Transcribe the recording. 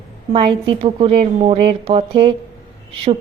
মাইতিপুকুরের মোড়ের পথে।